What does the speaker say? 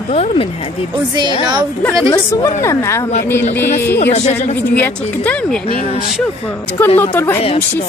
من هذه. وزينه. لا، كنا صورنا معاهم، يعني اللي يرجع الفيديوهات القدام يعني يشوفوا تكون l'auto الواحد يمشي.